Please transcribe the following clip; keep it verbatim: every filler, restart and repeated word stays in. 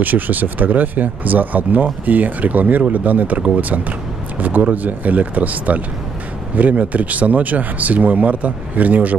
Получившиеся фотографии заодно и рекламировали данный торговый центр в городе Электросталь. Время три часа ночи, седьмое марта, вернее уже.